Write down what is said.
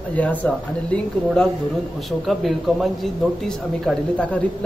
हें आसा आनी लिंक रोडाक धरून अशोका बिल्डकॉमान जी नोटीस आमी काडिल्ली ताका रिप्लाय.